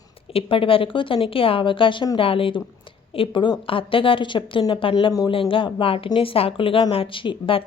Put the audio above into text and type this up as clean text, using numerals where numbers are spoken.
ఇప్పటి వరకు తనకి ఆ అవకాశం రాలేదు. ఇప్పుడు అత్తగారు చెప్తున్న పనుల మూలంగా వాటినే సాకులుగా మార్చి భర్త.